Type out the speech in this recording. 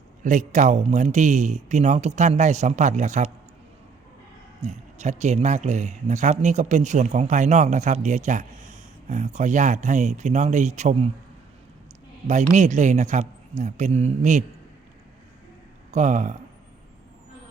เหล็กเก่าเหมือนที่พี่น้องทุกท่านได้สัมผัสแหละครับ ชัดเจนมากเลยนะครับ นี่ก็เป็นส่วนของภายนอกนะครับ เดี๋ยวจะ ขออนุญาตให้พี่น้องได้ชม ใบมีดเลยนะครับเป็นมีด ก็